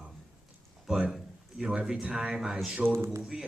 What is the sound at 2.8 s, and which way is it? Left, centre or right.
Speech, right.